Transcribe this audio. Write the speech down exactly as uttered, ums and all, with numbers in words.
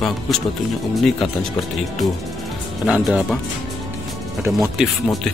Bagus batunya, unik katanya seperti itu. Karena ada apa? Ada motif-motif.